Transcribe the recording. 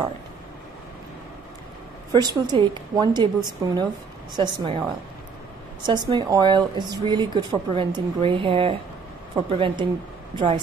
First, we'll take 1 tablespoon of sesame oil. Sesame oil is really good for preventing gray hair, for preventing dry